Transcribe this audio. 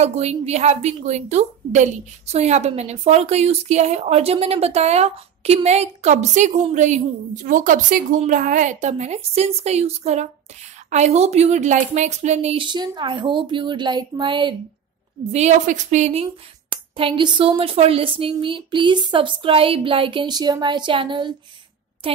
Going, we have been going to Delhi. So यहाँ पे मैंने फॉर का यूज़ किया है। और जब मैंने बताया कि मैं कब से घूम रही हूँ, वो कब से घूम रहा है, तब मैंने सिंस का यूज़ करा। I hope you would like my explanation. I hope you would like my way of explaining. Thank you so much for listening me. Please subscribe, like and share my channel.